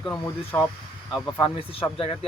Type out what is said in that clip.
কোনো মুদি শপ বা ফার্মেসি সব জায়গাতে।